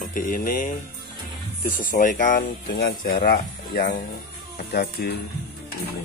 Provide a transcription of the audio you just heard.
Seperti ini, disesuaikan dengan jarak yang ada di ini.